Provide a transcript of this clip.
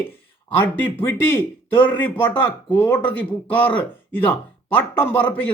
അടിപിടി തെറി പട കോടതി പുക്കാറ്. ഇതാ പട്ടം പറപ്പിക്കുന്ന.